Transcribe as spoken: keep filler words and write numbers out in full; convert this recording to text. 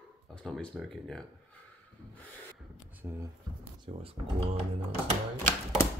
That's not me smoking yet. So, see what's going on outside.